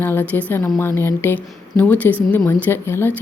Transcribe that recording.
అలా చేశానమ్మా అని అంటే, నువ్వు చేసింది మంచిగా ఎలా?